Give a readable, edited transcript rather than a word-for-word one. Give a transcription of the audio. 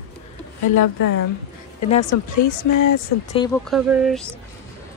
I love them. Then they have some placemats, some table covers.